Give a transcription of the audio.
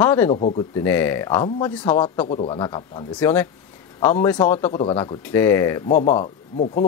ハーレーのフォークってね、あんまり触ったことがなかったんですよね。あんまり触ったことがなくって、まあまあ、もうこの